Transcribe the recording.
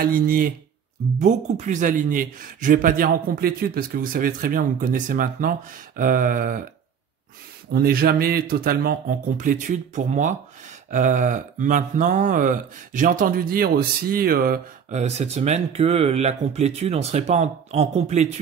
Aligné, beaucoup plus aligné. Je vais pas dire en complétude parce que vous savez très bien, vous me connaissez maintenant, on n'est jamais totalement en complétude pour moi. Maintenant, j'ai entendu dire aussi cette semaine que la complétude, on serait pas en complétude.